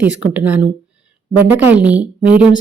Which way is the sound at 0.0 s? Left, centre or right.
Centre.